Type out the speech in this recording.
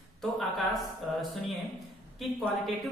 तो आकाश सुनिए कि क्वालिटेटिव।